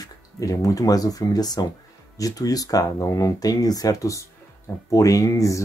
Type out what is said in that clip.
Ele é muito mais um filme de ação. Dito isso, cara, não tem certos, né, poréns.